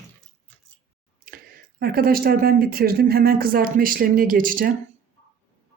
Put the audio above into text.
Arkadaşlar ben bitirdim. Hemen kızartma işlemine geçeceğim.